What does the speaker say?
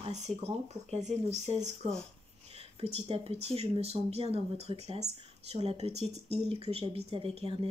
Assez grand pour caser nos 16 corps. Petit à petit, je me sens bien dans votre classe, sur la petite île que j'habite avec Ernest.